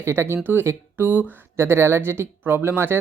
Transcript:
এটা কিন্তু একটু যাদের অ্যালার্জেটিক প্রবলেম আছে।